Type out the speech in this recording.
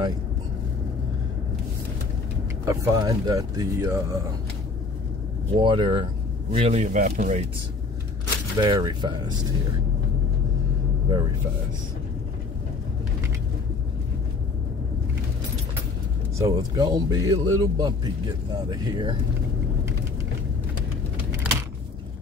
I find that the water really evaporates very fast here. Very fast. So it's gonna be a little bumpy getting out of here.